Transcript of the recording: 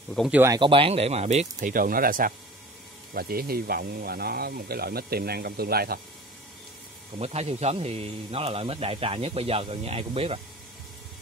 Cũng chưa ai có bán để mà biết thị trường nó ra sao, và chỉ hy vọng là nó một cái loại mít tiềm năng trong tương lai thôi. Còn mít Thái siêu sớm thì nó là loại mít đại trà nhất bây giờ, gần như ai cũng biết rồi.